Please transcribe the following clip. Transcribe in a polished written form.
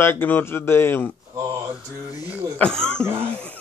Back in Notre Dame. Oh, dude, he was the guy.